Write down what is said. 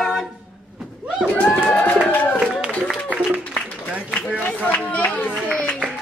Thank you for your Amazing.